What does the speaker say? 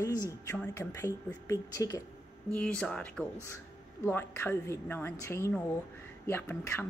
Easy trying to compete with big ticket news articles like COVID-19 or the up and coming.